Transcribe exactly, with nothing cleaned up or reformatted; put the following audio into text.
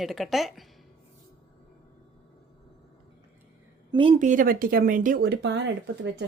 എടുക്കട്ടെ. മീൻ പീര പറ്റിക്കാൻ വേണ്ടി ഒരു പാൻ അടുപ്പത്ത് വെച്ച.